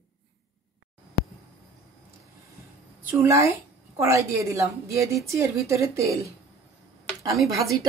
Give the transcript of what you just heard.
চুলায় কড়াই দিয়ে দিলাম, দিয়ে দিচ্ছি এর ভিতরে তেল। আমি ভাজিটা